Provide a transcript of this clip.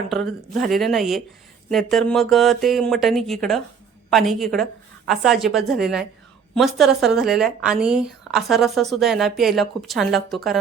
पांढरं झालेलं नाही आहे, नाहीतर मग ते मटण एकीकडं पाणी एकीकडं असं अजिबात झालेलं नाही. मस्त रस्सा झालेला आहे आणि असा रस्सासुद्धा आहे ना प्यायला खूप छान लागतो, कारण.